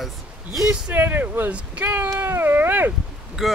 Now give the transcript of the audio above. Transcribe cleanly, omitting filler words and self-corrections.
You said it was good. Good.